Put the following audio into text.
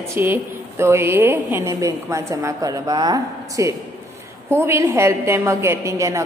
છે? તો એ એને બેંકમાં જમા કરવા છે. Who will help them getting an